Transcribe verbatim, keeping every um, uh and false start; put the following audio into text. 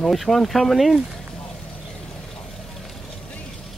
Nice one coming in.